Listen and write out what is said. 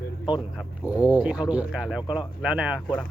ต้นครับ โอ้ ที่เข้าร่วมโครงการแล้วก็แล้วในอนาคต